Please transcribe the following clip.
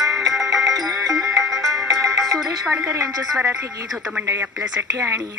सुरेश वाडकर यांच्या स्वरात हे गीत होतं मंडळी आपल्यासाठी आणि.